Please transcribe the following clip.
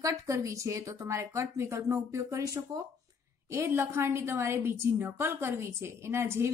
Cut કરવી છે તો તમારે કટ વિકલ્પનો ઉપયોગ કરી શકો. એ જ લખાણની તમારે બીજી નકલ કરવી છે એના જેવી.